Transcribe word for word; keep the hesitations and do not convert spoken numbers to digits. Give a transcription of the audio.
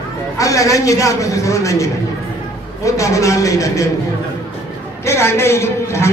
Allah nanyi da ba soro nanyi da o ta ko na Allah ida den ke ga ndai.